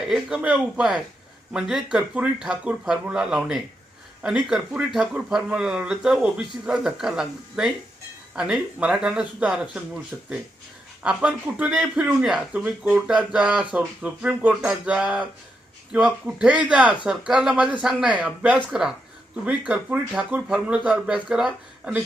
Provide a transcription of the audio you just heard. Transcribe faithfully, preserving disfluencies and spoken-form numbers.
एकमेव उपाय म्हणजे कर्पुरी ठाकूर फॉर्म्युला लावणे आणि कर्पुरी ठाकूर फॉर्म्युला लावले तर ओबीसीचा धक्का लागत नाही आणि मराठ्यांना सुद्धा आरक्षण मिळू शकते. आपण कुठूनही फिरून या, तुम्ही कोर्टात जा, सुप्रीम कोर्टात जा किंवा कुठेही जा, सरकारला माझे सांगणं आहे, अभ्यास करा. तुम्ही कर्पुरी ठाकूर फॉर्म्युलाचा अभ्यास करा आणि.